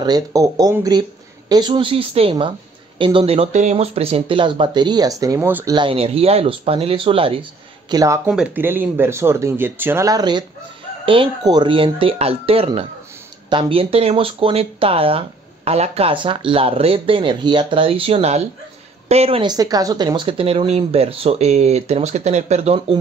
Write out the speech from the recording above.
Red o on-grid es un sistema en donde no tenemos presente las baterías, tenemos la energía de los paneles solares que la va a convertir el inversor de inyección a la red en corriente alterna. También tenemos conectada a la casa la red de energía tradicional, pero en este caso tenemos que tener un inversor, un